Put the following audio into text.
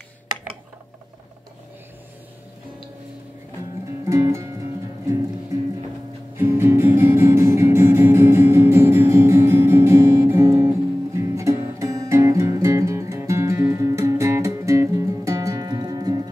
(no speech)